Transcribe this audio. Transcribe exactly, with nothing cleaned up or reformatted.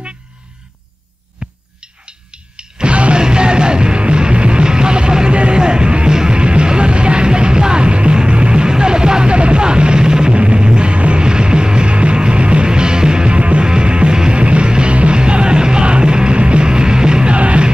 I don't understand this. I'm a fucking idiot. I live a gas like a fuck. It's a fuck, I'm a fuck.